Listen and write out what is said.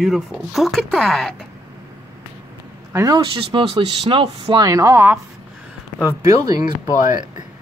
Beautiful. Look at that! I know it's just mostly snow flying off of buildings, but